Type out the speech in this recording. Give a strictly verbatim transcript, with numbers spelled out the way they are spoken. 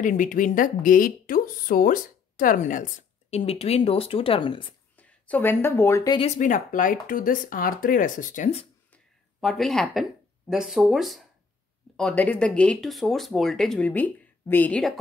In between the gate to source terminals, in between those two terminals. So when the voltage is being applied to this R three resistance, what will happen? The source, or that is the gate to source voltage, will be varied.